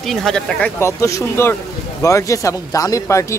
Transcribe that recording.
3000 টাকায় কত সুন্দর গর্জিয়াস এবং দামি পার্টি।